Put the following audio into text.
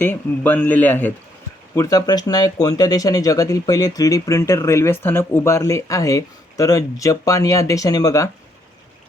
ते बनलेले आहेत. पुढचा प्रश्न आहे, कोणत्या देशाने जगातील पहिले 3D printed railway स्थानक उभारले आहे? तर जपान या देशाने बघा.